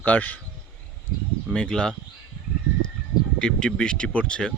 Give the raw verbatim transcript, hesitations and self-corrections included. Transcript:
আকাশ মেঘলা, টিপটিপ বৃষ্টি পড়ছে।